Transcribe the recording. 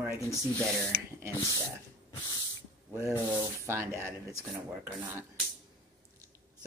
Where I can see better and stuff. We'll find out if it's going to work or not.